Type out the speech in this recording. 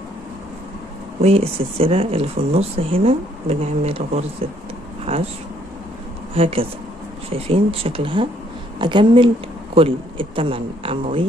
والسلسلة اللي في النص هنا بنعمل غرزة حشو وهكذا. شايفين شكلها؟ أكمل كل التمن عواميد.